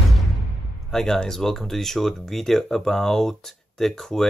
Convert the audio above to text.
Hi guys, welcome to this short video about the